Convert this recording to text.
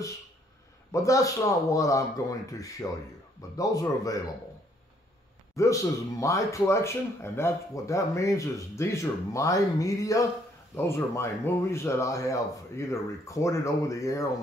But that's not what I'm going to show you. But those are available. This is my collection, and that's what that means is these are my media. Those are my movies that I have either recorded over the air on